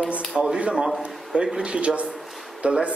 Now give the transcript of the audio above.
I'll leave them out very quickly, just the last.